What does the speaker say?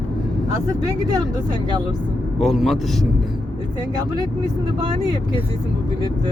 Asıl ben giderim de sen kalırsın. Olmadı şimdi. Sen kabul etmiyorsun da bana niye hep kesiyorsun bu biletleri?